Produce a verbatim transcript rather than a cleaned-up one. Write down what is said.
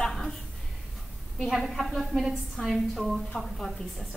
Staff. We have a couple of minutes time to talk about these as well.